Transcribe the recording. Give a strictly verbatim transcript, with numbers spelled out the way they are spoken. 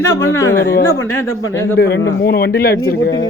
என்ன பண்ண என்ன பண்ணேன் தப்பு பண்ணேன்? ரெண்டு ரெண்டு மூணு வண்டியில அடிச்சிருக்கு.